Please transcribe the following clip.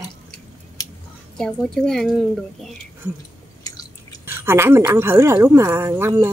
Cho cô chú ăn đùi gà. Hồi nãy mình ăn thử là lúc mà ngâm.